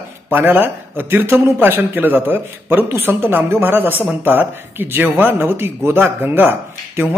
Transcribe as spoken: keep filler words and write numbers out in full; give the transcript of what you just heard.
पाण्याला तीर्थ म्हणून प्राशन केलं जातं. परंतु संत नामदेव महाराज असं म्हणतात की जेव्हा नव्हती गोदा गंगा तेव्हा.